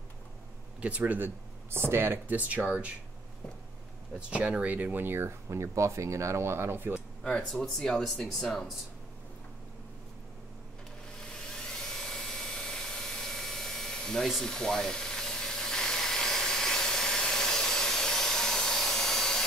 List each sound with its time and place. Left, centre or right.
0.7 s speech: centre
1.7 s speech: right
4.2 s speech: centre; by 7.0 s right
7.6 s speech: centre
11.5 s tools: centre